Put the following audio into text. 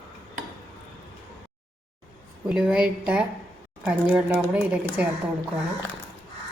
ഉലുവയിട്ട കഞ്ഞിവെള്ളവും കൂടെ ഇതിലേക്ക് ചേർത്ത് കൊടുക്കുകയാണ്.